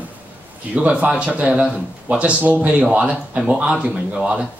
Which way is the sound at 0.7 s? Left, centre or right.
Centre.